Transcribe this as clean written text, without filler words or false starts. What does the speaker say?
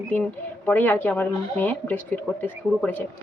দিন পরেই আর কি আমার মেয়ে ব্রেস্ট ফিড করতে শুরু করেছে।